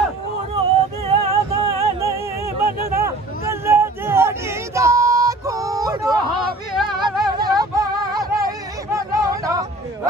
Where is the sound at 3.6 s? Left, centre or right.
Centre.